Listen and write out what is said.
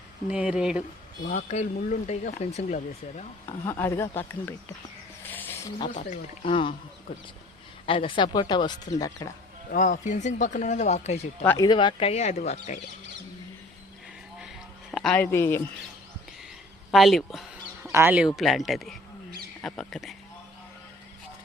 నేరేడు. వాకాయలు ముళ్ళు ఉంటాయిగా, ఫెన్సింగ్ లా వేసారా? ఆహా, అదిగా పక్కన పెట్టా. ఆ పక్కన కొంచెం అది సపోటా వస్తుంది అక్కడ. ఫెన్సింగ్ పక్కన ఉన్నది వాకాయ చెట్టు. ఇది వాక్కాయ, అది వాక్కాయ. అది ఆలివ్ ప్లాంట్ అది ఆ పక్కనే.